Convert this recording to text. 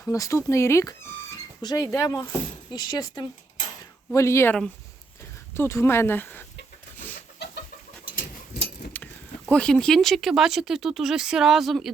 В наступний рік вже йдемо із чистим вольєром. Тут в мене кохінхінчики, бачите, тут уже всі разом. І